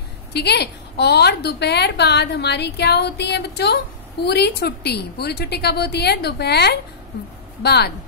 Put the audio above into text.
ठीक है। और दोपहर बाद हमारी क्या होती है बच्चों? पूरी छुट्टी। पूरी छुट्टी कब होती है? दोपहर बाद।